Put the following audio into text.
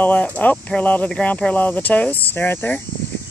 Oh, parallel to the ground, parallel to the toes. Stay right there.